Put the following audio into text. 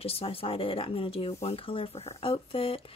Just decided I'm going to do one color for her outfit.